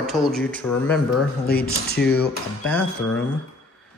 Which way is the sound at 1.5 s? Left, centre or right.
Left.